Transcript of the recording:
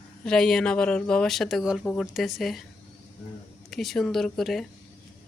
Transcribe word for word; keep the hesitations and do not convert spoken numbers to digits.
রাইয়ান আবার ওর বাবার সাথে গল্প করতেছে কি সুন্দর করে।